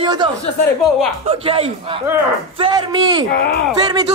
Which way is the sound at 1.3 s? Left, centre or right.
Centre.